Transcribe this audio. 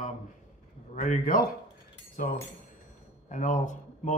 Ready to go. So I know most